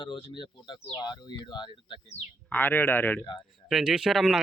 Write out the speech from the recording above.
రోజు మీద పూటకు 6, 7, 6, 7 తక్కువ. 6, 7, 6, 7. ఫ్రెండ్స్, చూసినారా? మన.